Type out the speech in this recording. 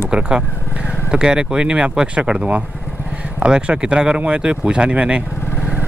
Book रखा। तो कह रहे कोई नहीं मैं आपको एक्स्ट्रा कर दूँगा। अब एक्स्ट्रा कितना करूँगा ये तो ये पूछा नहीं मैंने।